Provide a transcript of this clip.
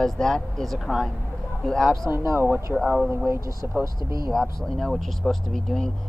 That is a crime. You absolutely know what your hourly wage is supposed to be. You absolutely know what you're supposed to be doing.